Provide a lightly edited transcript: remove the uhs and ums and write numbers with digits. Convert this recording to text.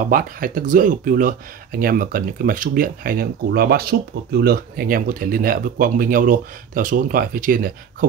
Bass 2 tấc rưỡi của Pioneer. Anh em mà cần những cái mạch súp điện hay những củ loa bass súp của Pioneer thì anh em có thể liên hệ với Quang Minh Audio theo số điện thoại phía trên này.